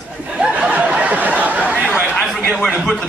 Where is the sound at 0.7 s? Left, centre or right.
Centre.